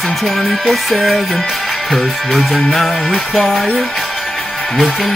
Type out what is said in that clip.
24/7. Curse words are not required. With a